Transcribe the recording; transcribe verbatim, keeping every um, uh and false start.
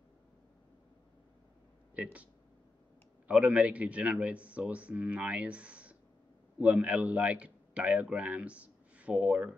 It automatically generates those nice U M L-like diagrams for